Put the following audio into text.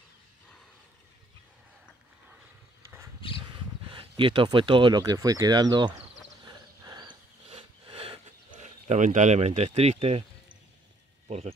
Y esto fue todo lo que fue quedando. Lamentablemente es triste. Por su